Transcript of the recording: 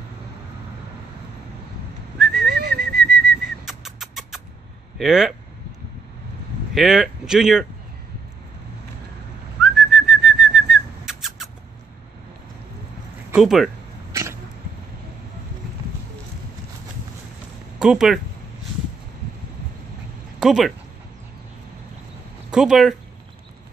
Here. Here, Junior. Cooper. Cooper. Cooper. Cooper.